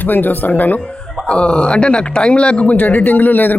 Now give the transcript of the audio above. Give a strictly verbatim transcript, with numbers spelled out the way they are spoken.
పని చూస్తుంటాను. ఆ, అంటే నాకు టైం లేక కొంచెం ఎడిటింగ్లు లేదా.